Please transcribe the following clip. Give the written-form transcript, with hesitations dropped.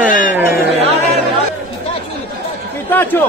Pitacho.